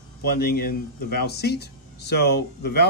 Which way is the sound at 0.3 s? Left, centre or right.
Left.